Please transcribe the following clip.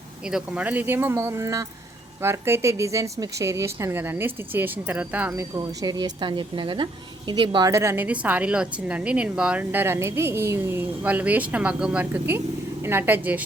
ఇది ఒక మోడల్. ఇదేమో మొన్న వర్క్ అయితే డిజైన్స్ మీకు షేర్ చేసినాను కదండి, స్టిచ్ చేసిన తర్వాత మీకు షేర్ చేస్తా అని చెప్పినా కదా. ఇది బార్డర్ అనేది సారీలో వచ్చిందండి. నేను బార్డర్ అనేది ఈ వాళ్ళు వేసిన మగ్గం వర్క్కి నేను అటాచ్ చేసిన.